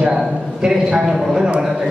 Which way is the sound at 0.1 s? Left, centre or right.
Centre.